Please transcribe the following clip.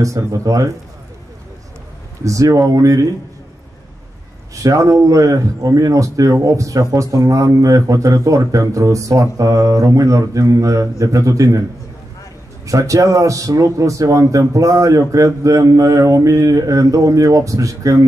Sărbătoare, Ziua Unirii, și anul 1918 a fost un an hotărător pentru soarta românilor de pretutindeni. Și același lucru se va întâmpla, eu cred, în 2018, când